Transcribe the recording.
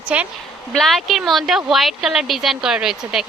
ব্ল্যাকের মধ্যে white colour design করা রয়েছে, দেখেন।